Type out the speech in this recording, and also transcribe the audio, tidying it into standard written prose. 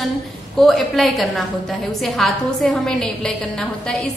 को अप्लाई करना होता है, उसे हाथों से हमें नहीं अप्लाई करना होता है। इस